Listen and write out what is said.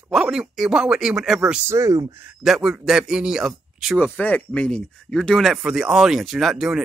Why would anyone ever assume that would have any of true effect? Meaning you're doing that for the audience. You're not doing it.